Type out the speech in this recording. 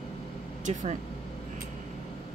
Different.